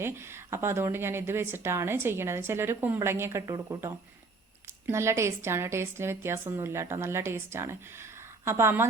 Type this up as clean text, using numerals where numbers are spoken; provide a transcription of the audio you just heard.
അപ്പോൾ അതുകൊണ്ട് ഞാൻ ഇത് വെച്ചിട്ടാണ് ചെയ്യണത്. ചിലർ കുമ്പളങ്ങയൊക്കെ ഇട്ട് കൊടുക്കും കേട്ടോ. നല്ല ടേസ്റ്റാണ്, ടേസ്റ്റിന് വ്യത്യാസമൊന്നുമില്ല കേട്ടോ, നല്ല ടേസ്റ്റാണ്. അപ്പോൾ അമ്മ